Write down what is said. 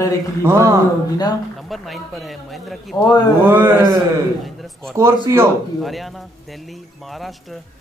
हाँ। होगी ना। नंबर 9 पर है महिंद्रा की ओए। महिंद्रा स्कॉर्पियो। हरियाणा, दिल्ली, महाराष्ट्र।